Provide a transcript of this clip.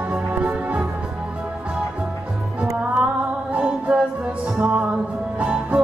Why does the sun